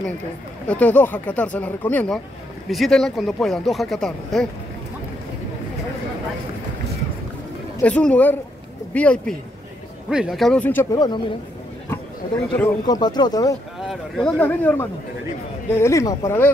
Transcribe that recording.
Esto es Doha, Qatar, se las recomiendo, ¿eh? Visítenla cuando puedan, Doha, Qatar, ¿eh? Es un lugar VIP. Really, acá vemos un hincha peruano, miren. Acá un hincha peruano, un compatriota, ¿ves? ¿De dónde has venido, hermano? Desde Lima. Desde Lima, para ver.